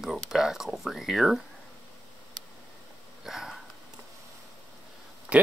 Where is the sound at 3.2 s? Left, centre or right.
Centre.